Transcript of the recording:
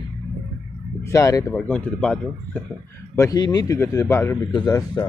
Excited about going to the bathroom, but he need to go to the bathroom because that's